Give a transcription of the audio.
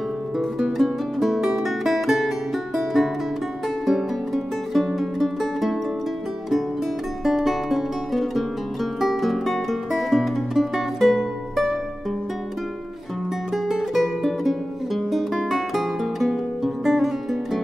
(no speech)